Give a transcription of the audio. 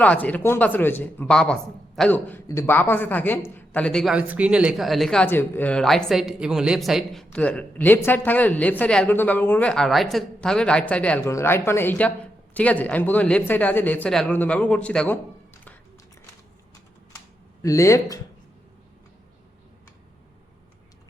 আছে, এটা কোন পাশে রয়েছে? বা পাশে, তাই তো? যদি বা পাশে থাকে তাহলে দেখবে আমি স্ক্রিনে লেখা লেখা আছে রাইট সাইড এবং লেফট সাইড। তো লেফট সাইড থাকলে লেফট সাইডে অ্যালগোরিদম ব্যবহার করবে, আর রাইট সাইড থাকলে রাইট সাইডে অ্যালগোরিদম। রাইট মানে এইটা, ঠিক আছে? আমি প্রথমে লেফট সাইডে আছে, লেফট সাইডে অ্যালগোরিদম ব্যবহার করছি। দেখো, লেফট।